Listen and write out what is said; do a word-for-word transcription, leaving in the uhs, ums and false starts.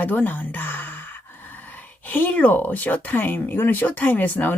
나온다. 헤일로, 쇼타임. 이거는 쇼타임에서 나오는.